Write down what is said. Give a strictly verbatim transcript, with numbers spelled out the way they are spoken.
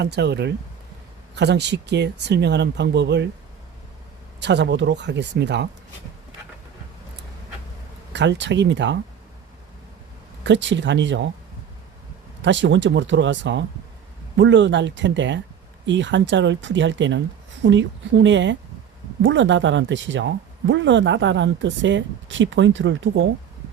한자어를 가장 쉽게 설명하는 방법을 찾아보도록 하겠습니다. 갈착입니다. 거칠간이죠. 다시 원점으로 돌아가서 물러날 텐데 이 한자를 풀이할 때는 훈이, 훈에 물러나다라는 뜻이죠. 물러나다라는 뜻의 키포인트를 두고.